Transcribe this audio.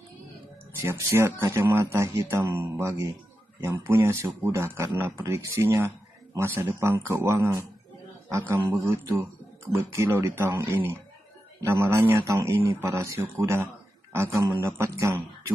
Siap-siap kacamata hitam bagi yang punya shio kuda karena prediksinya masa depan keuangan akan begitu berkilau di tahun ini. Ramalannya tahun ini para shio kuda akan mendapatkan.